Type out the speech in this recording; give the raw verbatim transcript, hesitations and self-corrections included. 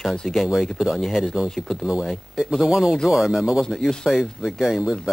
Chance again where he could put it on your head as long as you put them away. It was a one-all draw, I remember, wasn't it? You saved the game with that.